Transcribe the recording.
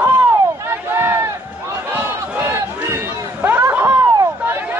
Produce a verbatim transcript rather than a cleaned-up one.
Macron.